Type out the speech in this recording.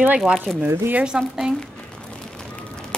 You like watch a movie or something?